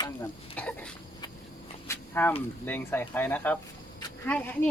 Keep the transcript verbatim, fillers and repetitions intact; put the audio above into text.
ตั้งกัน ห้ามเล็งใส่ใครนะครับ ให้นี่